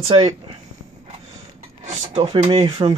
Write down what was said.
Tape stopping me from